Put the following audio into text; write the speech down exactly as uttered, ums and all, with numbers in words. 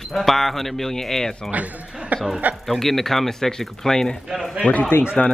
five hundred million ads on here. So don't get in the comment section complaining. What do you think, Stunna?